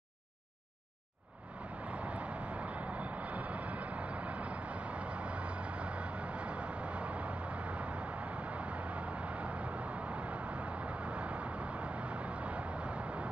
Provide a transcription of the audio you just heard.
(no speech)